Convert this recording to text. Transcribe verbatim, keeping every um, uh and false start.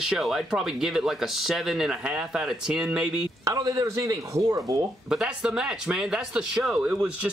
Show. I'd probably give it like a seven and a half out of ten maybe. I don't think there was anything horrible, but that's the match, man. That's the show. It was just